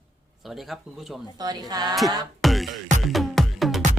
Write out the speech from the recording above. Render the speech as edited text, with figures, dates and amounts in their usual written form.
สวัสดีครับคุณผู้ชม สวัสดีครับ